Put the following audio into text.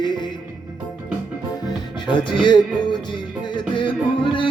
সাজিয়ে গুজিয়ে দে মোরে।